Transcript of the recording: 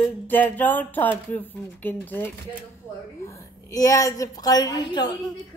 That don't stop you from getting sick. Because of floaties? Yeah, the floaties don't.